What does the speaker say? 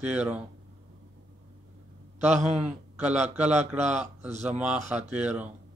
ته هم کله کله کړه زما خاطر.